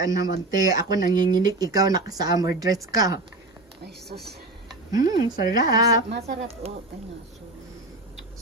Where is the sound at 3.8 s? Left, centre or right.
Right.